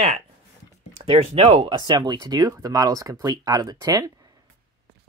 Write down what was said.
There's no assembly to do. The model is complete out of the tin.